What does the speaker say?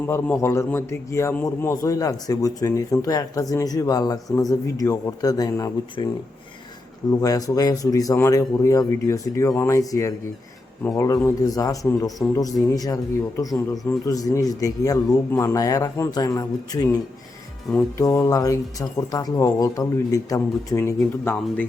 নম্বর মহলের মধ্যে গিয়া মোর মজাই লাগছে, বুঝছইনি? কিন্তু একটা জিনিসই ভালো লাগছে না যে ভিডিও করতে দেয় না, বুঝছইনি? লুকাইয়া সুকাইয়া চুরি চামারি করিয়া ভিডিও সিডিও বানাইছি আর কি। মহলের মধ্যে যা সুন্দর সুন্দর জিনিস আর কি, অত সুন্দর সুন্দর জিনিস দেখিয়া লোভ মানায়া রাখন চায় না, বুঝছইনি? মুই তো লাগে ইচ্ছা করতে আসলে হগলতা লই লইতাম, বুঝছইনি? কিন্তু দাম দেখি।